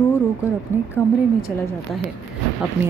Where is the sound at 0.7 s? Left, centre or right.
Centre.